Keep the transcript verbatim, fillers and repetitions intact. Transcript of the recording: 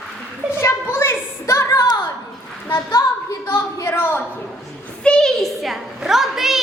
Щоб були здорові на довгі-довгі роки. Сійся, роди!